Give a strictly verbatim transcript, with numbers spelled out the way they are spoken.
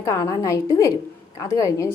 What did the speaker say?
കാണാനായിട്ട് വരും. അത് കഴിഞ്ഞതിന്.